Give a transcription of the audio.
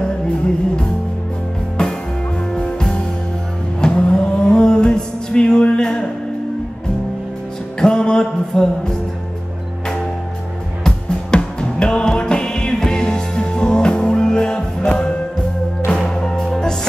Kærlighed. Og hvis tvivlen er der, så kommer den først, når de vildeste fugle er fløjet.